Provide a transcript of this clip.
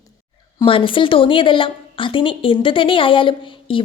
മനസ്സിൽ തോന്നിയതെല്ലാം അതിന് എന്തു തന്നെയായാലും.